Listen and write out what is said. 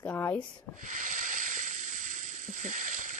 Guys.